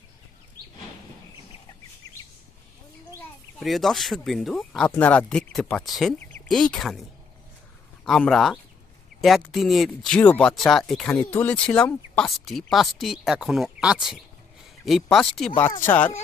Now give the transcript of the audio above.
প্রিয় দর্শকবিন্দু, আপনারা দেখতে পাচ্ছেন এইখানে আমরা একদিনের জিরো বাচ্চা এখানে তুলেছিলাম পাঁচটি এখনও আছে। এই পাঁচটি বাচ্চার।